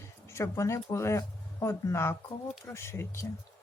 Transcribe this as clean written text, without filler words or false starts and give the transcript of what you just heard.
Щоб вони були однаково прошиті.